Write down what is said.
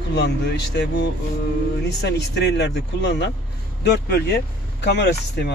Kullandığı işte bu Nissan X-Trail'lerde kullanılan 4 bölge kamera sistemi.